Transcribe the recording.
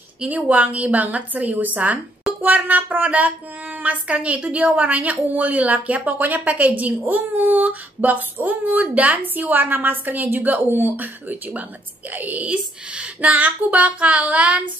Ini wangi banget seriusan. Untuk warna produk maskernya itu dia warnanya ungu lilac ya. Pokoknya packaging ungu, box ungu, dan si warna maskernya juga ungu. Lucu banget sih guys. Nah, aku bakalan